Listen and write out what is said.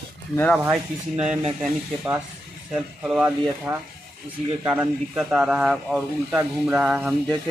मेरा भाई किसी नए मैकेनिक के पास सेल्फ खुलवा दिया था, इसी के कारण दिक्कत आ रहा है और उल्टा घूम रहा है। हम देखे।